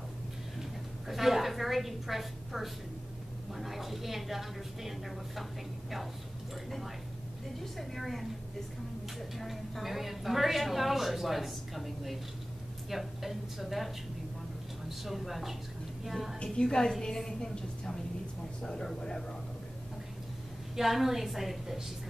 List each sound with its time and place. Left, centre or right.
0.6 s a sound: centre
3.5 s a woman's voice: centre
7.6 s a woman's voice: centre
9.4 s a woman's voice: centre
15.0 s a woman's voice: centre
16.5 s a woman's voice: centre
20.7 s a woman's voice: centre